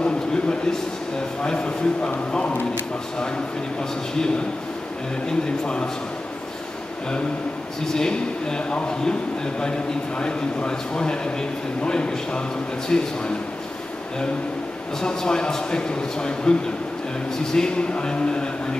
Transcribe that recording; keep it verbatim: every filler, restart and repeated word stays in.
Oben drüber ist äh, frei verfügbaren Raum, würde ich fast sagen, für die Passagiere äh, in dem Fahrzeug. Ähm, Sie sehen äh, auch hier äh, bei dem i drei die bereits vorher erwähnte neue Gestaltung der C-Säule. Ähm, das hat zwei Aspekte oder zwei Gründe. Ähm, Sie sehen eine, eine